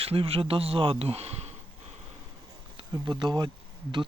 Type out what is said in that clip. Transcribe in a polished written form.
Пішли вже дозаду. Треба давати до.